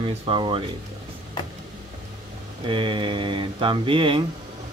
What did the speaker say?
Mis favoritas. También.